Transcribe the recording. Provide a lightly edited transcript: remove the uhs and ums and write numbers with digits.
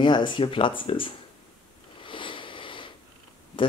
Mehr als hier Platz ist.